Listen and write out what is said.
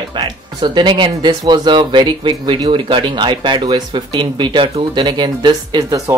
iPad. So then again, this was a very quick video regarding iPadOS 15 beta 2. Then again, this is the